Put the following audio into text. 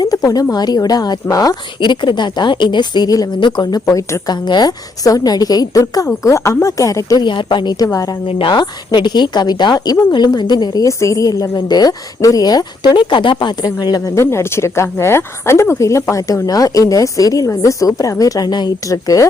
இறந்து போன மாரியோட ஆத்மா இருக்கிறதா தான் இந்த சீரியலை வந்து கொண்டு போயிட்டு இருக்காங்க. ஸோ நடிகை துர்காவுக்கு அம்மா கேரக்டர் யார் பண்ணிட்டு வராங்கன்னா நடிகை கவிதா. இவங்களும் வந்து நிறைய சீரியல்ல வந்து நிறைய துணை கதாபாத்திரங்கள்ல வந்து நடிச்சிருக்காங்க. அந்த வகையில பார்த்தோம்னா இந்த சீரியல் வந்து சூப்பராகவே ரன் ஆயிட்டு இருக்கு.